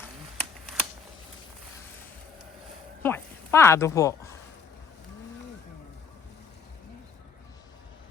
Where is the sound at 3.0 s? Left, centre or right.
Centre.